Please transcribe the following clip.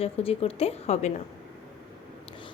খোঁজাখুঁজি করতে হবে না।